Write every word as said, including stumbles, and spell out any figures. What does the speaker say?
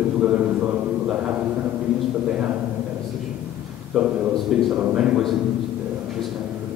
Together with other people that have different opinions, but they have to make a decision. Tocqueville speaks about many ways in which this can be.